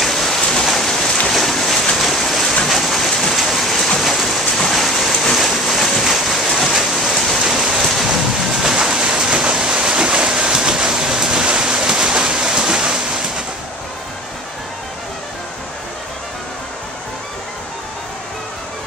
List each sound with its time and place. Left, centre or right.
0.0 s rain: centre
2.0 s stream: centre
2.7 s rain: centre
4.7 s a sound: centre
6.7 s rain: centre
7.8 s waves: centre
8.7 s a sound: centre